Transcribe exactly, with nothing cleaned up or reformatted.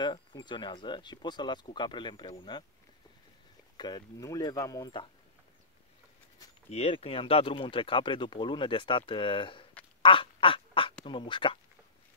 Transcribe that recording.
Funcționează și pot să las cu caprele împreună, că nu le va monta. Ieri când i-am dat drumul între capre, după o lună de stat, a, a, a, nu mă mușca.